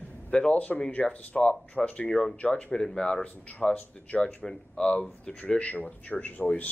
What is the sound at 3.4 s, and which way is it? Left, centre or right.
Speech, left.